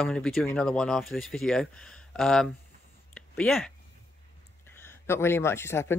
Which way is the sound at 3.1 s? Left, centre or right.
Centre.